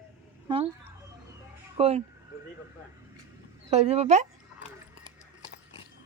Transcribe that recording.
हां, कोण? फौजी बाबा.